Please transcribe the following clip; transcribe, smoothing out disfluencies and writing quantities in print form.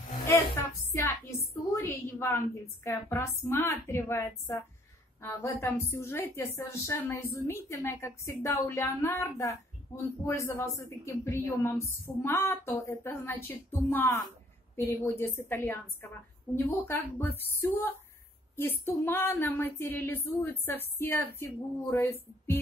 Эта вся история евангельская просматривается в этом сюжете совершенно изумительно. Как всегда у Леонардо, он пользовался таким приемом сфумато, это значит туман в переводе с итальянского. У него как бы все из тумана материализуются все фигуры,